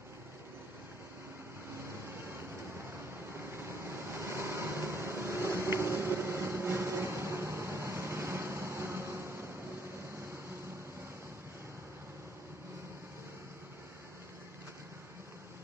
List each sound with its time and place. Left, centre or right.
1.8 s vehicle: right